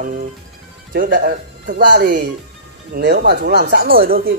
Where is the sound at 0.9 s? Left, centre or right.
Right.